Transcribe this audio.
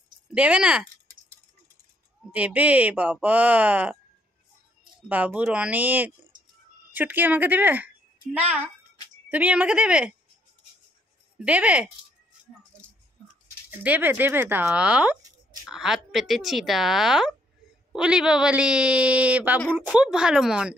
দেবে না? দেবে বাবা, বাবুর অনেক। ছুটকি আমাকে দেবে? না। তুমি আমাকে দেবে? দেবে দেবে দেবে, দাও, হাত পেতেছি, দাও। ওলি বাবালি, বাবুর খুব ভালো মন।